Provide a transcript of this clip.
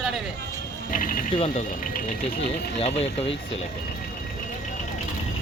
51,000. ఇది వచ్చేసి 51,000కి సేల్ అయిపోయింది.